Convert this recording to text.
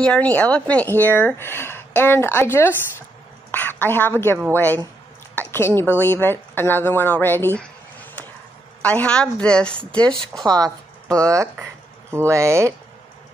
Yarny Elephant here, and I have a giveaway. Can you believe it? Another one already. I have this dishcloth booklet.